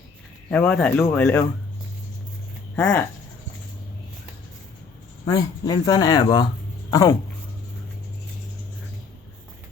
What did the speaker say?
ให้พ่อถ่ายรูปไปเร็ว ห้า ไม่เล่นซ่อนแอบเหรอ เอ้า